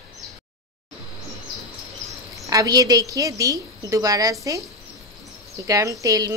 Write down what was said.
अब ये देखिए दी दोबारा से गर्म तेल।